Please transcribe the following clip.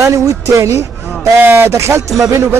والتاني دخلت ما بينه.